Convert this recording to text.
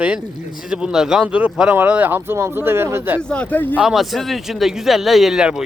Sizi bunlar kandırır, para mara da hamsı mamsı da vermezler. Zaten Ama sizin için de güzeller yerler bu.